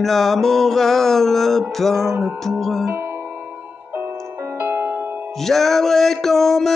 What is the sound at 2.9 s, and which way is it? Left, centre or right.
Music, right.